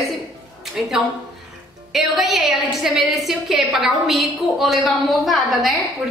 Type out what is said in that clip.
Então, eu ganhei. A Letícia merecia o quê? Pagar um mico ou levar uma ovada, né?